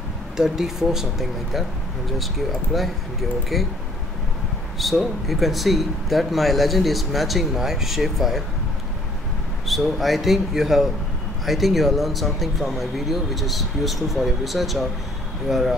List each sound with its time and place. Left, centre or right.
0.4 s speech: centre
4.7 s speech: centre
9.7 s speech: centre